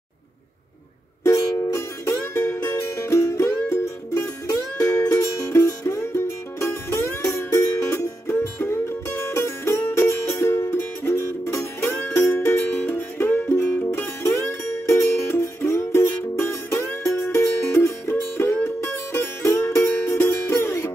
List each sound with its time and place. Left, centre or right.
1.2 s music: left